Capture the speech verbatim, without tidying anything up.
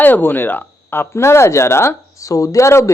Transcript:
ভাই বোনেরা, আপনারা যারা সৌদি আরবে।